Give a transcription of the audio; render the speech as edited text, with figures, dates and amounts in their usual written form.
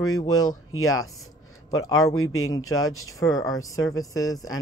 Free will, yes, but are we being judged for our services and